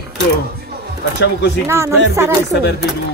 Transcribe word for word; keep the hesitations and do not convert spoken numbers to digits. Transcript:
Facciamo così, chi No, non sarai perde questa tu. Perde tu.